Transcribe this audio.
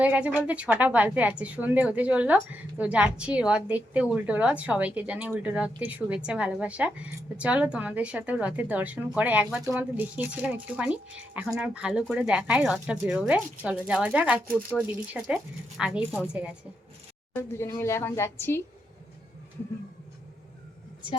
হয়ে গেছে বলতে 6টা বাজতে যাচ্ছে, সন্ধে হতে চললো। তো যাচ্ছি রথ দেখতে, উল্টো রথ। সবাইকে জানাই উল্টো রথের শুভেচ্ছা ভালোবাসা। তো চলো তোমাদের সাথেও রথের দর্শন করে। একবার তোমাদের দেখিয়েছিলাম একটুখানি, এখন আর ভালো করে দেখাই। রথটা বেরোবে, চলো যাওয়া যাক। আর কুর্তো দিদির সাথে আগেই পৌঁছে গেছে, দুজনে মিলে এখন যাচ্ছি। আচ্ছা।